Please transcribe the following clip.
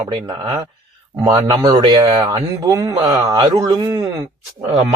அப்படின்னா, நம்மளுடைய அன்பும் அருளும்.